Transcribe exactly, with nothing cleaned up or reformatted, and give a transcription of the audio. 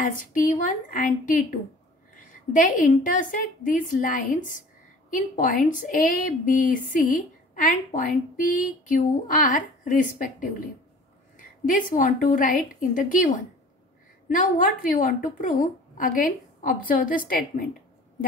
As T one and T two. They intersect these lines in points A, B, C and point P, Q, R respectively. This want to write in the given. Now what we want to prove, again observe the statement.